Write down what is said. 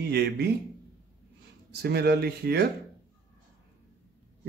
AB. Similarly here